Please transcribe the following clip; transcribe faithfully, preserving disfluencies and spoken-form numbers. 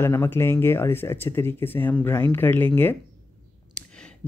नमक लेंगे और इसे अच्छे तरीके से हम ग्राइंड कर लेंगे।